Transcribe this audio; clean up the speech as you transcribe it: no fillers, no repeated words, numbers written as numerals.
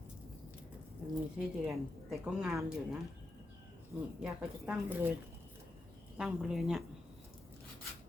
มันมีไส้เดือน แต่ก็งามอยู่นะ นี่ย่าก็จะตั้งไปเลย ตั้งไปเลยเนี่ย